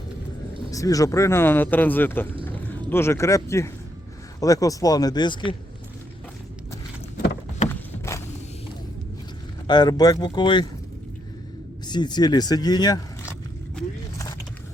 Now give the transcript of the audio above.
Свіжо пригнана на транзитах. Дуже крепкі, легкосплавні диски. Аербек боковий. Всі цілі сидіння.